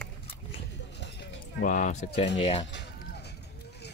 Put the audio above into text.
哇！食正嘢啊！